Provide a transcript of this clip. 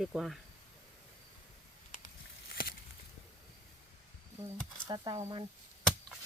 ดีกว่า เบิ่งตาเตามัน